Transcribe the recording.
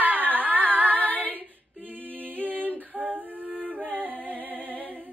Be encouraged.